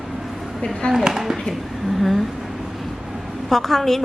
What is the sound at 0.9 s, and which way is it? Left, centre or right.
Speech, centre.